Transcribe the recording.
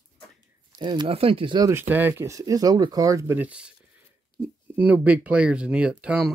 And I think this other stack is older cards, but it's no big players in it. Tom